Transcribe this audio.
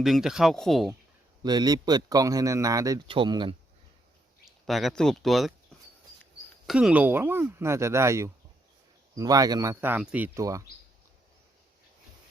ดึงจะเข้าโขเลยรีบเปิดกล้องให้นาๆได้ชมกัน ปลากระสูบตัวสัก ครึ่งโลแล้วมั้งน่าจะได้อยู่ มันว่ายกันมา3-4ตัว